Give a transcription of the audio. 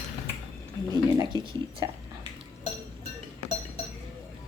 Hindi nyo nakikita.